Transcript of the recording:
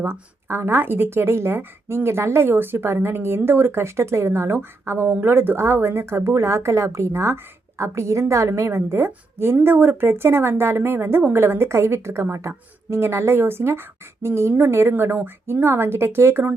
ஆனால் இதுக்கிடையில் நீங்கள் நல்லா யோசிச்சு பாருங்கள். நீங்கள் எந்த ஒரு கஷ்டத்தில் இருந்தாலும் அவன் உங்களோட துஆவை வந்து கபூல் ஆக்கலை அப்படின்னா, அப்படி இருந்தாலுமே வந்து எந்த ஒரு பிரச்சனை வந்தாலுமே வந்து உங்களை வந்து கைவிட்டிருக்க மாட்டான். நீங்கள் நல்லா யோசிங்க. நீங்கள் இன்னும் நெருங்கணும், இன்னும் அவன்கிட்ட கேட்கணும்னு.